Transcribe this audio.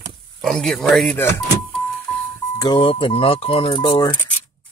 I'm getting ready to go up and knock on her door.